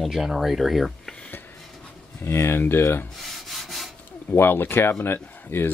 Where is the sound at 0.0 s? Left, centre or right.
Centre.